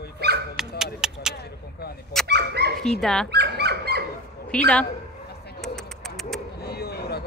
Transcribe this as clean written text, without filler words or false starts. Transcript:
Frida. Frida.